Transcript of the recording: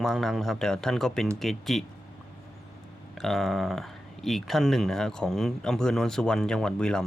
มากนักนะครับ แต่ท่านก็เป็นเกจิ อีกท่านหนึ่งนะฮะของอำเภอโนนสุวรรณจังหวัดบุรีรัมย์